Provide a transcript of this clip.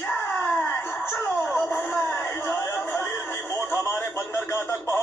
चलो। हिदायत खलील की बोट हमारे बंदरगाह तक।